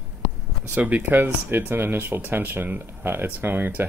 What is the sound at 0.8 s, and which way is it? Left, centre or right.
Speech, right.